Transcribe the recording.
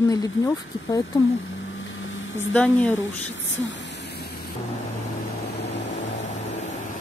Ливневки, поэтому здание рушится.